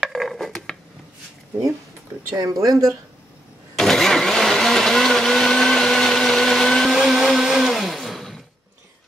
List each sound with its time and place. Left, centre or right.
0.0 s dishes: centre
2.4 s speech: right
3.7 s vehicle: centre